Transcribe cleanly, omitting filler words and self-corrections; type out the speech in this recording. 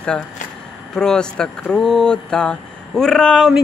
Просто круто. Ура! У меня